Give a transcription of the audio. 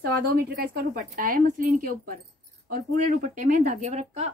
2.25 metre का इसका दुपट्टा है मसलिन के ऊपर, और पूरे दुपट्टे में धागे वर्क का।